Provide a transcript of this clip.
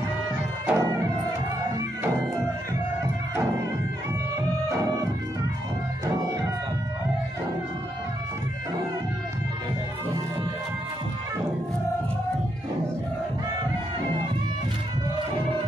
(no speech)